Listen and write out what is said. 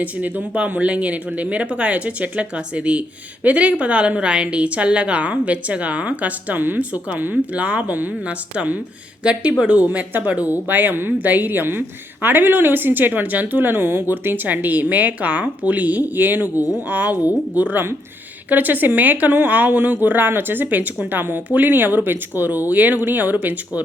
వచ్చింది దుంప, ముల్లంగి అనేటువంటి. మిరపకాయ వచ్చి చెట్లకు కాసేది. వ్యతిరేక పదాలను రాయండి. చల్లగా, వెచ్చగా, కష్టం, సుఖం, లాభం, నష్టం, గట్టిబడు, మెత్తబడు, భయం, ధైర్యం. అడవిలో నివసించేటువంటి జంతువులను గుర్తించండి. మేక, పులి, ఏనుగు, ఆవు, గుర్రం. ఇక్కడ వచ్చేసి మేకను, ఆవును, గుర్రాన్ని వచ్చేసి పెంచుకుంటాము. పులిని ఎవరు పెంచుకోరు, ఏనుగుని ఎవరు పెంచుకోరు.